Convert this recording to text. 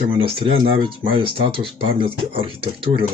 Монастиря навіть має статус пам'ятки архітектури.